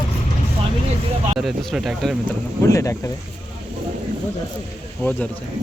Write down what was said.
अरे, दुसरं ट्रॅक्टर आहे मित्रांनो. कुठले ट्रॅक्टर आहे? ओझरचे.